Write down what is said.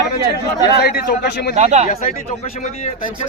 SIT चौकशीमध्ये त्यांचे.